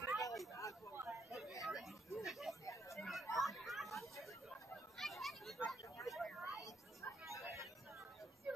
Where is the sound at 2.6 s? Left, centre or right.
Left.